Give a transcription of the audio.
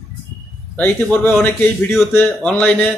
তাই ইতিপূর্বে অনেকেই ভিডিওতে অনলাইনে।